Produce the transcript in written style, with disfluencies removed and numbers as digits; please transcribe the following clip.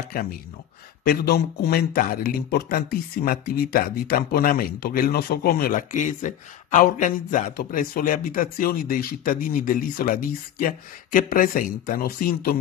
Camino, per documentare l'importantissima attività di tamponamento che il nosocomio lacchese ha organizzato presso le abitazioni dei cittadini dell'isola d'Ischia che presentano sintomi.